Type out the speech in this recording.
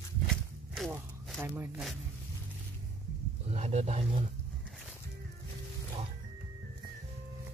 Wow, diamond, diamond. Another diamond. Wow.